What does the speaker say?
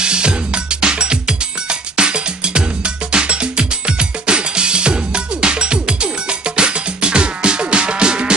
(no speech)